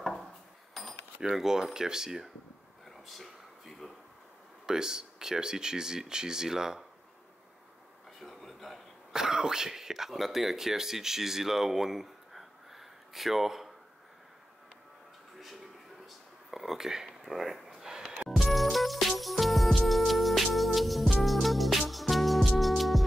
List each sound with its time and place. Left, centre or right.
0.0 s dishes: centre
0.8 s cutlery: centre
1.2 s speech: centre
3.1 s a sound: centre
4.6 s speech: centre
8.2 s a sound: centre
9.1 s speech: centre
15.3 s a sound: centre
18.4 s music: centre